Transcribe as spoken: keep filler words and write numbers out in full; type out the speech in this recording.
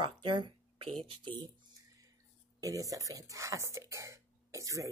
Proctor, P H D. It is a fantastic, it's very